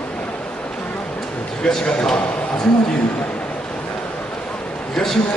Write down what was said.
東方東龍、東。